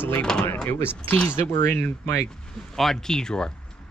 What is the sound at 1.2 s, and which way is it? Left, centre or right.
Speech, left.